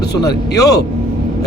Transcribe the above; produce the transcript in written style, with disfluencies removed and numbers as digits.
சொன்னார். யோ,